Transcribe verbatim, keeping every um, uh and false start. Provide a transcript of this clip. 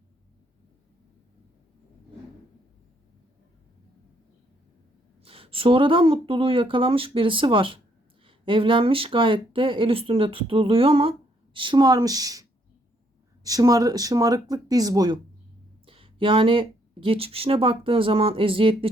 Sonradan mutluluğu yakalamış birisi var. Evlenmiş, gayet de el üstünde tutuluyor ama şımarmış. Şımar, şımarıklık diz boyu. Yani geçmişine baktığın zaman eziyetli.